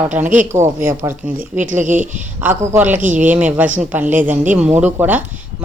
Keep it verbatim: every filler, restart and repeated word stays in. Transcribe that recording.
రావడానికి ఎక్కువ ఉపయోగపడుతుంది. వీటికి ఆకుకూరలకి ఇవేమి ఇవ్వాల్సిన పని లేదండి. మూడు కూడా.